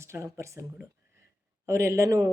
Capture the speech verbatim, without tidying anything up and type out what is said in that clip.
Strong ಪರ್ಸನ್ಗಳು ಅವರೆಲ್ಲನೂ.